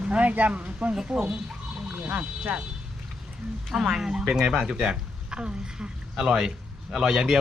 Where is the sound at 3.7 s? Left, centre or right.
Centre.